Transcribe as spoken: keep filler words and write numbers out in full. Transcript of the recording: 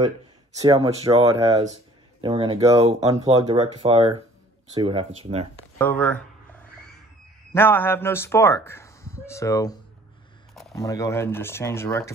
It, see how much draw it has. Then we're gonna go unplug the rectifier, see what happens from there. Over. Now I have no spark. So I'm gonna go ahead and just change the rectifier.